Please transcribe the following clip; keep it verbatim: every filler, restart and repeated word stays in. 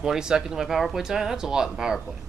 twenty seconds of my power play time? That's a lot in the power play.